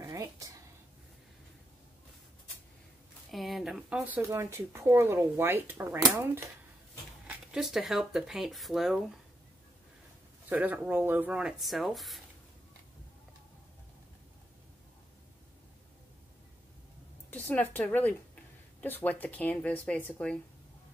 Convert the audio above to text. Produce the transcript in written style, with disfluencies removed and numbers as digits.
Alright. And I'm also going to pour a little white around just to help the paint flow so it doesn't roll over on itself. Just enough to really just wet the canvas, basically.